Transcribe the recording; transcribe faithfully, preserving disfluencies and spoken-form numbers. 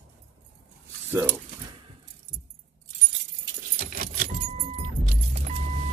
So.